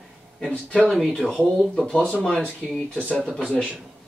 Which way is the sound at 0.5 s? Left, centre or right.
Left.